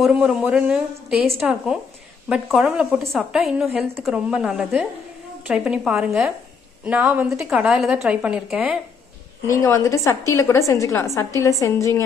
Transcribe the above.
மொறு மொறு மொறுன்னு டேஸ்ட்டாக இருக்கும். பட் குழம்புல போட்டு சாப்பிட்டா இன்னும் ஹெல்த்துக்கு ரொம்ப நல்லது. ட்ரை பண்ணி பாருங்கள். நான் வந்துட்டு கடாயில் தான் ட்ரை பண்ணியிருக்கேன். நீங்கள் வந்துட்டு சட்டியில் கூட செஞ்சுக்கலாம். சட்டியில் செஞ்சீங்க.